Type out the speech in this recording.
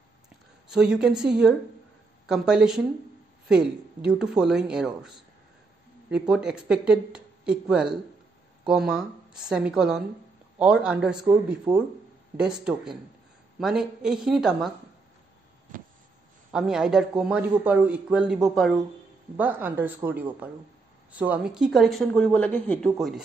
So you can see here, compilation fail due to following errors: report expected equal, comma, semicolon or underscore before dash token. মানে এইখিনিত আমাক আমি আইদাৰ কমা দিব পাৰোঁ, equal দিব পাৰোঁ বা আণ্ডাৰস্ক'ৰ দিব পাৰোঁ। চ' আমি কি কাৰেকশ্যন কৰিব লাগে সেইটো কৈ দিছে।